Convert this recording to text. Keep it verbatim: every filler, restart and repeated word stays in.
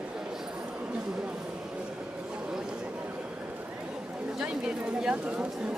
Già inviato.